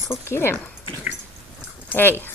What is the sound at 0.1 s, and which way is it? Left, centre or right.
Speech, left.